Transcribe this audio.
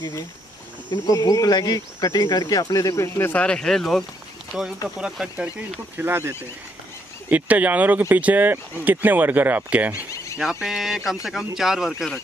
इनको भूख लगी, कटिंग करके अपने देखो इतने सारे हैं लोग, तो इनका पूरा कट करके इनको खिला देते हैं। इतने जानवरों के पीछे कितने वर्कर हैं आपके? यहाँ पे कम से कम 4 वर्कर।